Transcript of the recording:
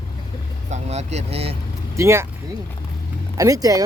สั่งมาเกรดเอ จริงอ่ะ จริง อันนี้แจก